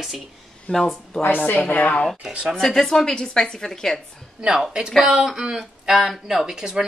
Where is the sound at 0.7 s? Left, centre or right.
Centre.